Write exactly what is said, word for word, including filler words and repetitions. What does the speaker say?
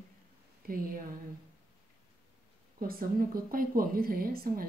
Thì uh, cuộc sống nó cứ quay cuồng như thế, xong là.